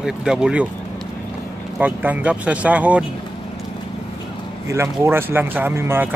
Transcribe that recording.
OFW. Pagtanggap sa sahod, ilang oras lang sa aming mga.